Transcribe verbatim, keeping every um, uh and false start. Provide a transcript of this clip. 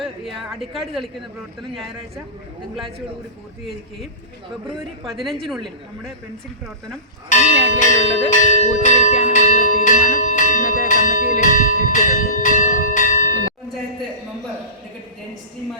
ഈ അടിക്കാട് തെളിക്കുന്ന പ്രവർത്തനം ഞായറാഴ്ച തിങ്കളാഴ്ചയോടുകൂടി പൂർത്തീകരിക്കുകയും ഫെബ്രുവരി പതിനഞ്ചിനുള്ളിൽ നമ്മുടെ ഫെൻസിംഗ് പ്രവർത്തനം ഈ മേഖലയിലുള്ളത് പൂർത്തീകരിക്കാനുമുള്ള തീരുമാനം ഇന്നത്തെ കമ്മിറ്റിയിൽ എടുത്തിട്ടുണ്ട്. Panchayat member advocate ജെൻസ്റ്റി.